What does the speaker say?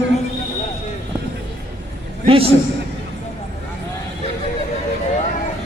20।